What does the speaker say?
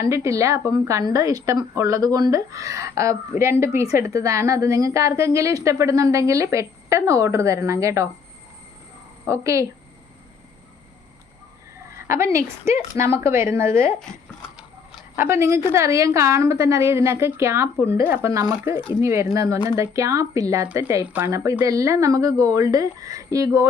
കണ്ടിട്ടില്ല. അപ്പം കണ്ട് ഇഷ്ടം ഉള്ളത് കൊണ്ട് രണ്ട് പീസ് എടുത്തതാണ്. അത് നിങ്ങൾക്ക് ആർക്കെങ്കിലും ഇഷ്ടപ്പെടുന്നുണ്ടെങ്കിൽ പെട്ടെന്ന് ഓർഡർ തരണം കേട്ടോ. ഓക്കെ, അപ്പം നെക്സ്റ്റ് നമുക്ക് വരുന്നത്, അപ്പം നിങ്ങൾക്കിത് അറിയാൻ, കാണുമ്പോൾ തന്നെ അറിയാം ഇതിനൊക്കെ ക്യാപ്പുണ്ട്. അപ്പം നമുക്ക് ഇനി വരുന്നതെന്ന് പറഞ്ഞാൽ എന്താ, ക്യാപ്പില്ലാത്ത ടൈപ്പാണ്. അപ്പോൾ ഇതെല്ലാം നമുക്ക് ഗോൾഡ്, ഈ ഗോൾഡ്.